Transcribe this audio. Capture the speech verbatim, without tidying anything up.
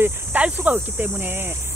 딸 수가 없기 때문에.